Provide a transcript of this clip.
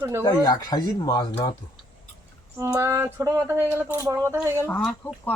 তাই এক সাইজের মাছ না তো। মা ছোট মাথা হয়ে গেল, তোমার বড় মাথা হয়ে গেল। আমার খুব।